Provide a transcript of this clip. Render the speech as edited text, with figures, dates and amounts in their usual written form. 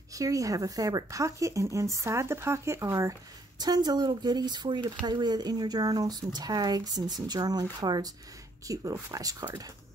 Here you have a fabric pocket, and inside the pocket are tons of little goodies for you to play with in your journal, some tags and some journaling cards, cute little flashcard.